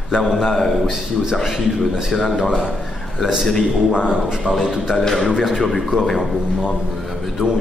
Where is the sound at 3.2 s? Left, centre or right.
Centre.